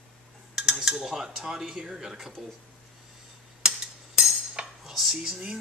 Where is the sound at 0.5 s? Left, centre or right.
Centre.